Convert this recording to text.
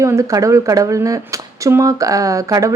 வந்து கடவுள் கடவுள்னு சும்மா கடவுள்.